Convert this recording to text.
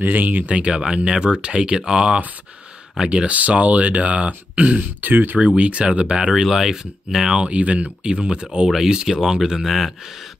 Anything you can think of. I never take it off. I get a solid 2-3 weeks out of the battery life now, even with it old. I used to get longer than that.